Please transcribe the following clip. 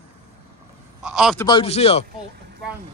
After Boadicea.